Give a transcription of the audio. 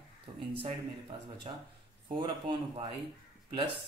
तो इनसाइड मेरे पास बचा 4 upon Y plus.